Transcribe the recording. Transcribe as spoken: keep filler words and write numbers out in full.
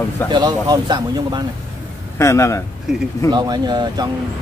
ចុះឥឡូវថតសាក់មួយខ្ញុំក៏បានដែរ ហ្នឹងហើយ ឡងអញចង់។